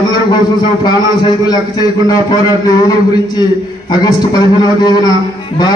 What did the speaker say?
స్వాతంత్రం కోసం తమ ప్రాణాలు సైతం లెక్క చేయకుండా పోరాడిన యోధుల గురించి ఆగస్టు 15వ తేదీన.